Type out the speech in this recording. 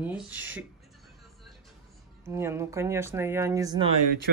Ничего. Не, ну, конечно, я не знаю, что.